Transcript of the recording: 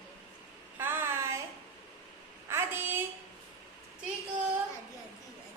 हाय आदी, चीकू.